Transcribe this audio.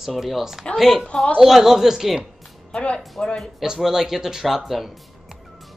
Somebody else. Paint. How is that possible? Oh, I love this game. How do I? What do I do? It's where like you have to trap them.